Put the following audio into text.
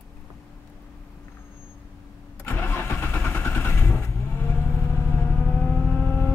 (no speech)